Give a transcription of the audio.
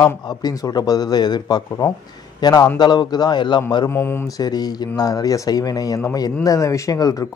ஆம் அப்படின்னு சொல்கிற பதில் தான் எதிர்பார்க்குறோம். ஏன்னா அந்த அளவுக்கு தான் எல்லா மர்மமும் சரி, என்ன நிறைய செய்வினை, என்ன மாதிரி என்னென்ன விஷயங்கள் இருக்கோ.